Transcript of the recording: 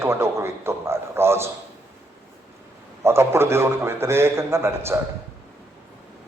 ఒక వ్యక్తి ఉన్నాడు, రాజు. ఒకప్పుడు దేవునికి వ్యతిరేకంగా నడిచాడు.